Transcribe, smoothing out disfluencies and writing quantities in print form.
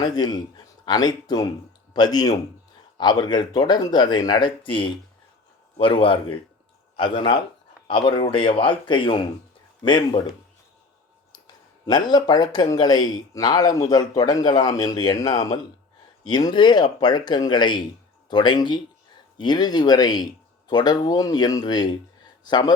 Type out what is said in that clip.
மனதில் அனைத்தும் பதியும். அவர்கள் தொடர்ந்து அதை நடத்தி வருவார்கள். அதனால் அவர்களுடைய வாழ்க்கையும் மேம்படும். நல்ல பழக்கங்களை நாளை முதல் தொடங்கலாம் என்று எண்ணாமல் இன்றே அப்பழக்கங்களை தொடங்கி இறுதி வரை தொடர்வோம் என்று.